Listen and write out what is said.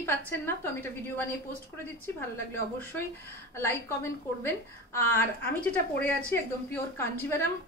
পাচ্ছেন না, তো আমি এটা ভিডিও বানিয়ে পোস্ট করে দিচ্ছি। ভালো লাগলে অবশ্যই লাইক কমেন্ট করবেন। আর আমি যেটা পরে আছি একদম পিওর কাঞ্জিভারাম।